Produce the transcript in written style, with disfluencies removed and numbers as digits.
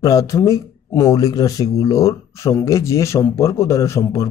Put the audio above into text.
প্রাথমিক মৌলিক রাশিগুলোর সঙ্গে যে সম্পর্ক দ্বারা সম্পর্ক।